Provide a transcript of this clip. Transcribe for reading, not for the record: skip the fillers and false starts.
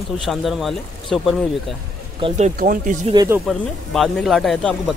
तो शानदार माल है, इससे ऊपर में बिका है। कल तो 51-30 भी गए थे ऊपर में, बाद में एक लाट आया था आपको।